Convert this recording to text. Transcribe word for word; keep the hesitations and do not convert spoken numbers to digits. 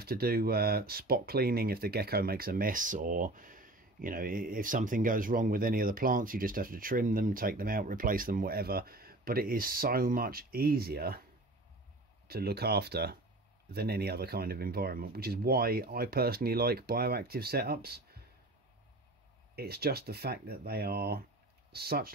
To do uh, spot cleaning if the gecko makes a mess, or you know, if something goes wrong with any of the plants, you just have to trim them, take them out, replace them, whatever. But it is so much easier to look after than any other kind of environment, which is why I personally like bioactive setups. It's just the fact that they are such